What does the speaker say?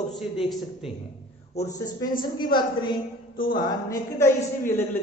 से देख सकते हैं। और सस्पेंशन की बात करें तो वहाँ नेकेड आई से भी अलग अलग।